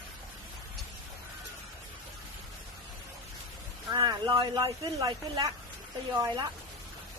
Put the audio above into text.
ลอยขึ้นลอยขึ้นแล้วทยอยแล้ว